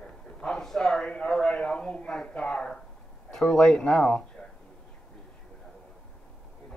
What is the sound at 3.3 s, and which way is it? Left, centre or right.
Speech, centre.